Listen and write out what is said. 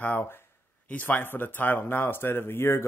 How he's fighting for the title now instead of a year ago.